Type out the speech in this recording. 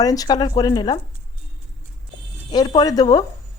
Orange colour করে নিলাম। এরপরে দেবো।